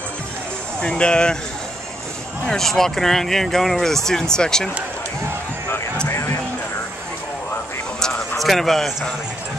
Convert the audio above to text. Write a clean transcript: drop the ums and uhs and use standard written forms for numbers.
And we're just walking around here and going over the student section. It's kind of a